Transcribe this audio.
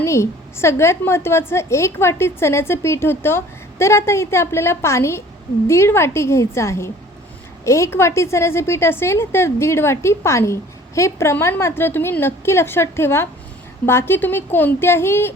आणि सगळ्यात महत्त्वाचं 1 वाटी चण्याचं पीठ होतं, तर आता इथे आपल्याला पाणी 1.5 वाटी घ्यायचं आहे. 1 वाटी चण्याचं पीठ असेल तर 1.5 वाटी पाणी, हे प्रमाण मात्र तुम्ही नक्की लक्षात ठेवा. बाकी तुम्ही कोणत्याही